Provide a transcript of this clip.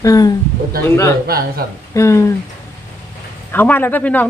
เออ เพิ่นจังสิได้มาจังซั่น เออ เอามาแล้วเด้อพี่น้อง